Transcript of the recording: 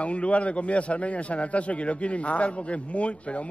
Un lugar de comidas armenias en Yanatasio que lo quiero invitar porque es muy, pero muy.